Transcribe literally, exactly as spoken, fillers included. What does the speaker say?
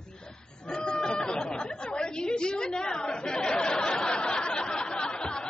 What you do now.